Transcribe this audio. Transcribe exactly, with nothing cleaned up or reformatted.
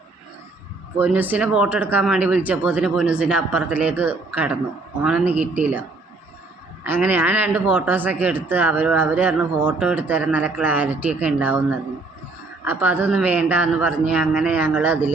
പൊന്നൂസിനെ photo എടുക്കാൻ വേണ്ടി വിളിച്ചപ്പോൾ അതിന് പൊന്നൂസിന്റെ അപ്പുറത്തിലേക്ക് കടന്നു, ഓനൊന്നും കിട്ടിയില്ല. അങ്ങനെ ഞാൻ രണ്ട് ഫോട്ടോസൊക്കെ എടുത്ത് അവർ അവർ പറഞ്ഞു ഫോട്ടോ എടുത്ത് തരാൻ നല്ല ക്ലാരിറ്റിയൊക്കെ ഉണ്ടാവും പറഞ്ഞു. അപ്പോൾ അതൊന്നും വേണ്ട എന്ന് പറഞ്ഞ് അങ്ങനെ ഞങ്ങൾ അതിൽ.